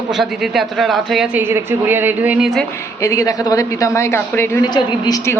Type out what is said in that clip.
প্রসাদ দিতে দিতে এতটা রাত হয়ে গেছে। এই যে দেখছি গুড়িয়া রেডি হয়ে নিয়েছে, এদিকে দেখো তোমাদের প্রীতম ভাই কাকু রেডি হয়ে নিয়েছে, ওদিকে বৃষ্টি।